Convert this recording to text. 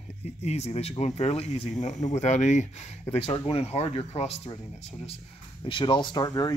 Easy. They should go in fairly easy, no, without any, if they start going in hard, you're cross-threading it. So just, they should all start very